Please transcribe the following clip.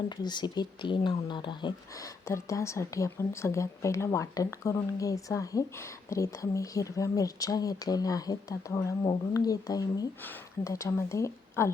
Recipe 3 होणार आहेत. तर त्यासाठी आपण सगळ्यात पहिलं वाटण करून घ्यायचं आहे. तर इथं मी हिरव्या मिरच्या घेतलेल्या आहेत, त्या थोड्या मोडून घेत आहे मी. आणि त्याच्यामध्ये.